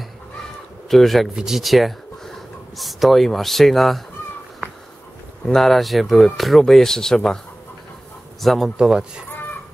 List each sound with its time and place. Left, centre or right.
0.8 s speech: centre
1.3 s speech: centre
5.5 s speech: centre
8.4 s speech: centre
8.7 s speech: centre
9.3 s crow: left